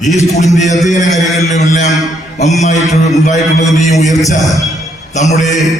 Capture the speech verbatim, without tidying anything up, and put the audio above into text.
ഈ സ്കൂളിന്റെ അധ്യയന കാര്യങ്ങളിലുമെല്ലാം നന്നായിട്ട് ഉണ്ടായിട്ടുള്ളതിന്റെയും ഉയർച്ച നമ്മുടെ.